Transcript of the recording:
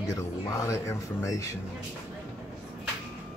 Get a lot of information.